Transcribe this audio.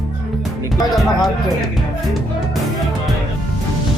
ছয়জন না পাঁচজন।